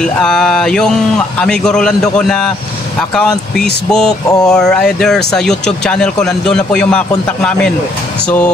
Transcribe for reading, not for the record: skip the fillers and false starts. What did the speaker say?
Yung Amigo Rolando ko na account, Facebook or either sa YouTube channel ko, nandun na po yung mga contact namin. So